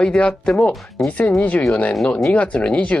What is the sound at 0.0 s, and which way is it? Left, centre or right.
Speech, centre.